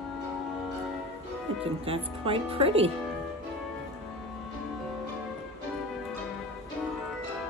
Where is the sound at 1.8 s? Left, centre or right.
Centre.